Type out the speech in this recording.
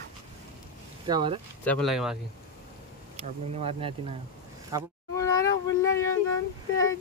क्या हुआ रे? चप्पल लगे मार के। अपने ने मारने आती ना। आप।